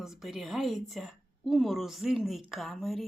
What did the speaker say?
Зберігається у морозильній камері.